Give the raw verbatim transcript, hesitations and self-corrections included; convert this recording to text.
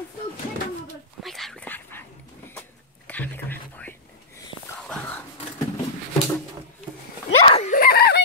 Let's go check on the Oh my god, we gotta run. We gotta make a run for it. Go, go, go. No!